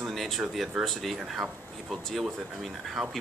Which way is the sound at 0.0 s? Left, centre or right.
Centre.